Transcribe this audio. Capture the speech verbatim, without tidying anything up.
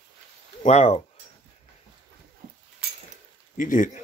Wow. You did.